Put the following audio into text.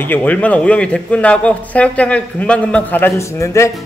이게 얼마나 오염이 됐구나 하고 사육장을 금방금방 갈아줄 수 있는데.